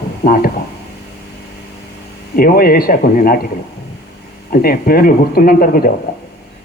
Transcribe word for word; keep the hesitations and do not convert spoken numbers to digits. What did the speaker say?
నాటకం ఏవో వేసా కొన్ని నాటికలు, అంటే పేర్లు గుర్తున్నంత వరకు చెబుతా.